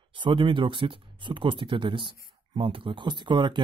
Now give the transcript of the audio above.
Sodyum hidroksit, sudkostik de deriz. Mantıklı. Kostik olarak.